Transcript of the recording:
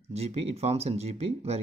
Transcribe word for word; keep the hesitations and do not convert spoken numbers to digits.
G P, it forms in G P where.